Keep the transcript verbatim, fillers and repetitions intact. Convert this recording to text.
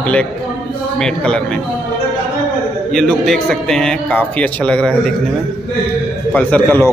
Black matte colour में। ये look देख सकते हैं, काफ़ी अच्छा लग रहा है देखने में। पल्सर का लोगो।